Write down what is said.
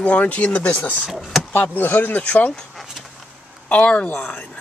Warranty in the business. Popping the hood in the trunk. R-Line.